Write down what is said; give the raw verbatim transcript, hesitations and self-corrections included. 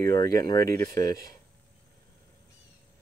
You are getting ready to fish.